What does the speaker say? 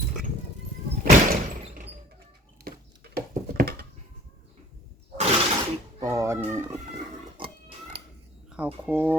พริกป่น ข้าวคั่